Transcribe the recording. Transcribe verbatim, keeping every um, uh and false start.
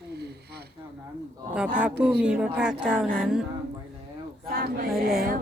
ผู้มีพระภาคเจ้านั้น ต่อพระผู้มีพระภาคเจ้านั้น สร้างไว้แล้ว ไว้แล้ว